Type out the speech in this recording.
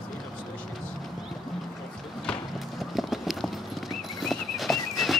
Zainab Slesjes.